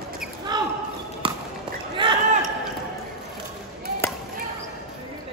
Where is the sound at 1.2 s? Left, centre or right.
Centre.